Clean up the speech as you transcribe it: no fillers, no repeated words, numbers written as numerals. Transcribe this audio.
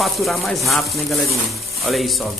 Faturar mais rápido, né, galerinha? Olha aí só.